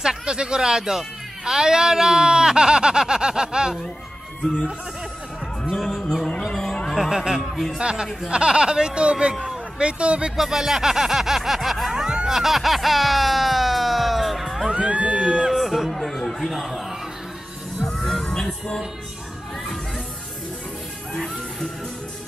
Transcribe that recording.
Sakto sigurado. Ayan na! No, no, no, no, no. May tubig. May tubig pa pala. Okay, letzte Runde, Finale. Endspurt.